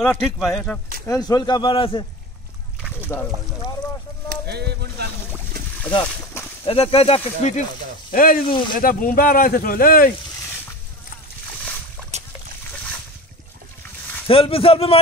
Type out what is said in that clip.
ওরা ঠিক পায়, এটা শোল কাবার আছে। এটা বুমরা রয়েছে শোল। এই সেলফি সেলফি।